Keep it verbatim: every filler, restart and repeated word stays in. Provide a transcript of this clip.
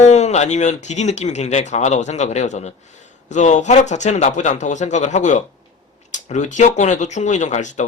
아니면 디디 느낌이 굉장히 강하다고 생각을 해요, 저는. 그래서 화력 자체는 나쁘지 않다고 생각을 하고요. 그리고 티어권에도 충분히 좀 갈 수 있다고.